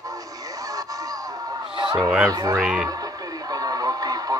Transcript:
So every